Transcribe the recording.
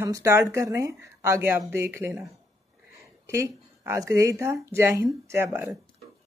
हम स्टार्ट कर रहे हैं, आगे आप देख लेना। ठीक, आज का यही था। जय हिंद, जय भारत।